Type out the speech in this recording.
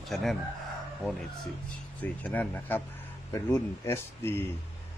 Channel Monet 4 Channel นะครับ เป็นรุ่น SD.